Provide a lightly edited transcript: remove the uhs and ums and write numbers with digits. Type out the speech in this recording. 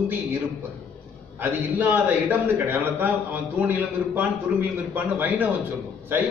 இருப்பது. அது இல்லாத இடம்னு கிடையாது. தான் அவன் தூணிலும் இருப்பான் துரும்பிலும் இருப்பான்னு வைணவன் சொல்லுவான். சைவ.